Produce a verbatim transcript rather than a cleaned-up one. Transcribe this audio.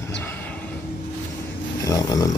Yeah, and then